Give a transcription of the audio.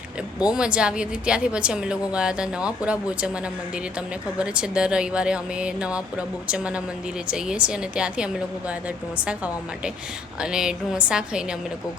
બહુ મજા આવી હતી. ત્યાંથી પછી અમે લોકો ગયા હતા નવાપુરા બોચમાના મંદિરે. તમને ખબર જ છે, દર રવિવારે અમે નવાપુરા બોચમાના મંદિરે જઈએ છીએ. અને ત્યાંથી અમે લોકો ગયા હતા ઢોસા ખાવા માટે અને ઢોસા ખાઈને અમે લોકો.